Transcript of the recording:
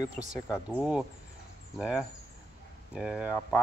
Filtro secador, né? A